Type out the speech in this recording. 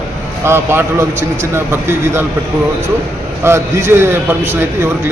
పాటలు అవి చిన్న చిన్న భక్తి గీతాలు పెట్టుకోవచ్చు. డీజే పర్మిషన్ అయితే ఎవరికి.